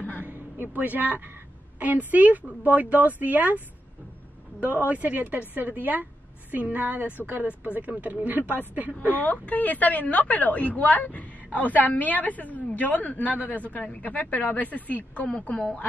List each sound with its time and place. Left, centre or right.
0.2 s a sound: right
1.8 s speech: right
4.6 s speech: right
9.2 s a woman's voice: left